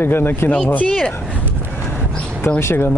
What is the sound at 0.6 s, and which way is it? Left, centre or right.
Speech, left.